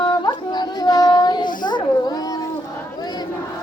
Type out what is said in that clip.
Mũthuri wa igũrũ.